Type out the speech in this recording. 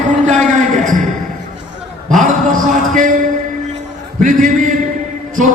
কোন জায়গায় গেছে? ভারতবর্ষ আজকে পৃথিবীর।